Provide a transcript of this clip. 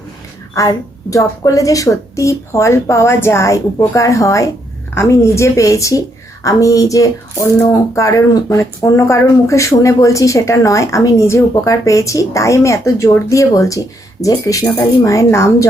আর জপ করলে যে সত্যি ফল পাওয়া যায়, উপকার হয়, আমি নিজে পেয়েছি। আমি যে অন্য কারোর মুখে শুনে বলছি সেটা নয়, আমি নিজে উপকার পেয়েছি, তাই আমি এত জোর দিয়ে বলছি যে কৃষ্ণকালী মায়ের নাম।